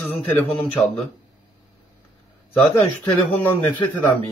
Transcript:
Telefonum çaldı. Zaten şu telefondan nefret eden bir